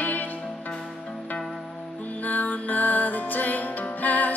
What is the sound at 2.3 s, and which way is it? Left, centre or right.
Music, left.